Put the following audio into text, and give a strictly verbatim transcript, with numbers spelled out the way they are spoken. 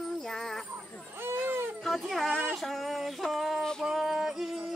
呀，他天生说我一。